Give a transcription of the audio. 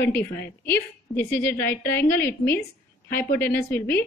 25. If this is a right triangle, it means hypotenuse will be